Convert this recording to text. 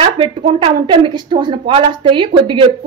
పెట్టుకుంటా ఉంటే మీకు ఇష్టం వచ్చిన పాలు వస్తాయి. కొద్దిగా ఎక్కువ.